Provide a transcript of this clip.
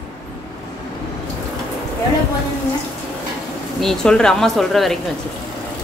எவ்வளோ போதுங்க? நீ சொல்கிற, அம்மா சொல்கிற வரைக்கும் வச்சு.